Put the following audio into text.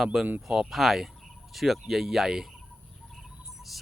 มาเบิงพอพายเชือกใหญ่ๆ